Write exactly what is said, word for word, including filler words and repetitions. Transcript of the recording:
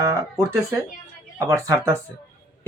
করতেছে, আবার ছাড়তাছে।